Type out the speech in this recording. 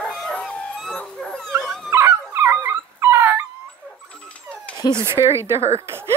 He's very dark.